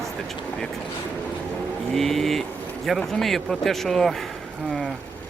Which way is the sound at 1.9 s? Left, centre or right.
Centre.